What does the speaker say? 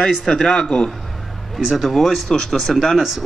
Zaista drago i zadovoljstvo što sam danas.